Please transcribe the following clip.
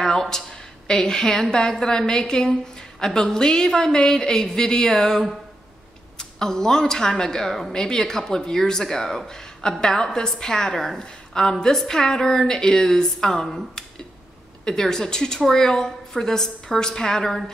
Out a handbag that I'm making. I believe I made a video a long time ago, maybe a couple of years ago, about this pattern. This pattern is, there's a tutorial for this purse pattern.